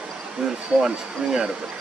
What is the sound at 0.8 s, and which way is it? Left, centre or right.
Speech, centre.